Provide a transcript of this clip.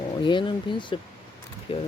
얘는 빈스.